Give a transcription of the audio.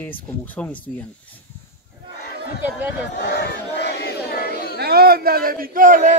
Como son estudiantes. Muchas gracias, profesor. La onda de mi cole.